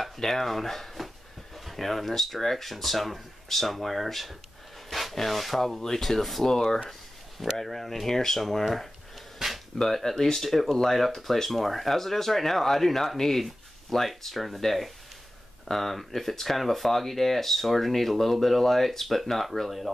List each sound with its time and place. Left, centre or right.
0.2 s speech: centre
4.8 s a sound: centre
5.1 s rub: centre
5.8 s speech: centre
6.4 s speech: centre
9.8 s speech: centre